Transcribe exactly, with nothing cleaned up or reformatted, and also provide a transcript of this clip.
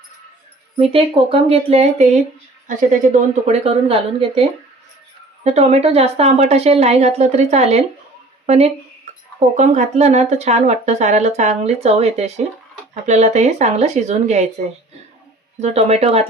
मी ते कोकम घेतले आहे, तेही असे त्याचे दोन तुकडे करून घालून घेते. तर टोमॅटो जास्त आंबट असेल, नाही घातलं तरी चालेल, पण एक कोकम घातलं ना तर छान वाटतं, साराला चांगली चव येते अशी. आपल्याला ते हे चांगलं शिजवून घ्यायचं आहे. जो टोमॅटो घातला.